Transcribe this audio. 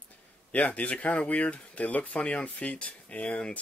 Yeah, these are kind of weird. They look funny on feet, and